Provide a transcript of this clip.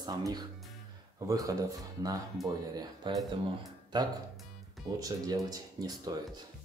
самих выходов на бойлере. Поэтому так лучше делать не стоит.